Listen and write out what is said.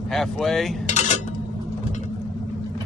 Halfway.